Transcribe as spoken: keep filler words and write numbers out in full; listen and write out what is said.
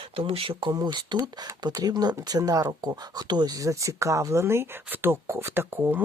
Тому що комусь тут потрібно це на руку. Хтось зацікавлений в, току, в такому.